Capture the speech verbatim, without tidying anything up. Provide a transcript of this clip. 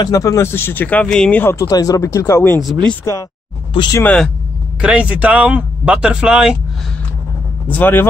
Na pewno jesteście ciekawi. Michał tutaj zrobi kilka ujęć z bliska. Puścimy Crazy Town, Butterfly. Zwariowany.